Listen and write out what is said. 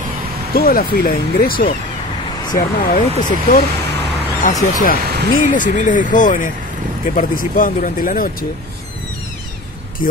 Toda la fila de ingreso se armaba de este sector hacia allá. Miles y miles de jóvenes que participaban durante la noche, que